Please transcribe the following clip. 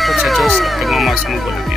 Sa Diyos at pagmamahal sa magulang.